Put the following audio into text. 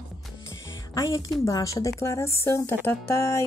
Aí aqui embaixo a declaração, tá, tá, tá.